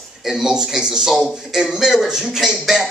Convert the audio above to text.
in most cases. So in marriage, you can't back